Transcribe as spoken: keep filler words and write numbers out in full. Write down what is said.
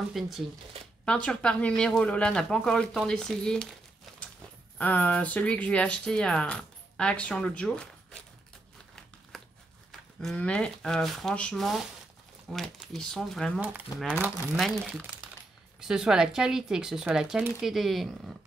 Painting. Peinture par numéro, Lola n'a pas encore eu le temps d'essayer euh, celui que je lui ai acheté à, à Action l'autre jour. Mais euh, franchement, ouais, ils sont vraiment, mais alors magnifiques. Que ce soit la qualité, que ce soit la qualité des,